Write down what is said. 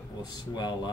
Will swell up.